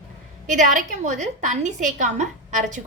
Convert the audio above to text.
இதை அரைக்கும் போது தண்ணி சேர்க்காம அரைச்சி.